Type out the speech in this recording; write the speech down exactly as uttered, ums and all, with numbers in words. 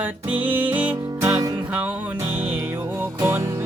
ดนี้ฮักเฮานี่อยู่คน